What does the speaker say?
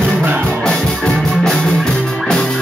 Around.